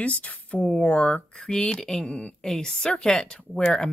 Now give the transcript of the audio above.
Used for creating a circuit where a